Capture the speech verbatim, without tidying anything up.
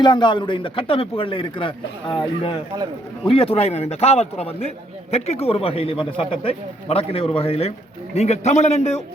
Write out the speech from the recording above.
ஸ்ரீலங்காவினுடைய இந்த கட்டமைப்புகளில் இருக்கிற ஆஹ், இந்த உரிய துறையினர், இந்த காவல்துறை வந்து தெற்குக்கு ஒரு வகையிலே அந்த சட்டத்தை, வடக்கிலே ஒரு வகையிலே நீங்கள் தமிழன் என்று.